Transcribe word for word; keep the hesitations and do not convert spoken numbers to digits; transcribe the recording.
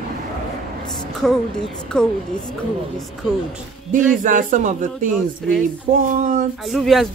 It's cold, it's cold, it's cold, it's cold. These are some of the things we bought. Alubias.